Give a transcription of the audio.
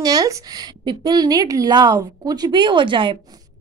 Else, people need love, कुछ भी हो जाए।